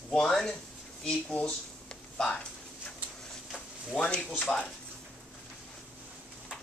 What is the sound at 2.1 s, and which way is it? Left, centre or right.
Speech, centre.